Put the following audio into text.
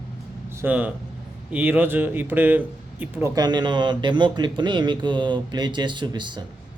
So ఈరోజు ఇప్పుడు ఒక నేను డెమో క్లిప్ని మీకు ప్లే చేసి చూపిస్తాను.